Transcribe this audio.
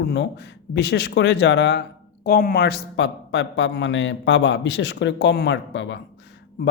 বিশেষ করে যারা কম মার্কস মানে পাবা, বিশেষ করে কম মার্ক পাবা।